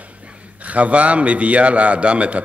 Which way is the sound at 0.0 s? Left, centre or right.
Right.